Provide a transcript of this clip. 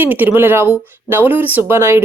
Tirumalarao, Navuluri Subba Naidu.